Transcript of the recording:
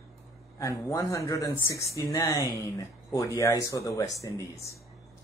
And 169 ODIs for the West Indies.